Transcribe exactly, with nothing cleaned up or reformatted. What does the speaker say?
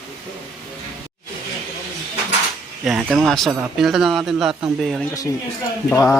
Yan, ito mga sir, ah. Pinalitan na natin lahat ng bearing kasi baka.